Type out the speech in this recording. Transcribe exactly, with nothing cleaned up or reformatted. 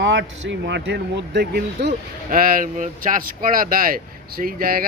মাঠ, সেই মাঠের মধ্যে কিন্তু চাষ করা দায় সেই জায়গা।